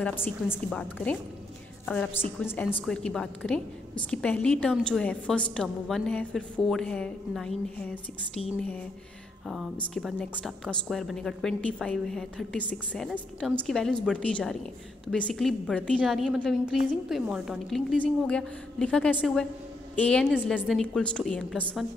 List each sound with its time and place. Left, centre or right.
0.0 s a woman's voice: centre